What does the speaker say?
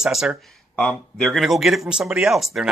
They're going to go get it from somebody else. They're not.